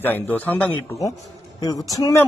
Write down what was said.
디자인도 상당히 이쁘고, 그리고 측면.